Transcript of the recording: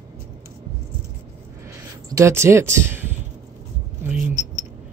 But that's it. I mean,